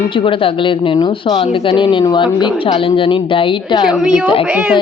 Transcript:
Inch కూడా తగ్గలేదు నేను. సో అందుకని నేను 1 వీక్ ఛాలెంజ్ అని diet and exercise.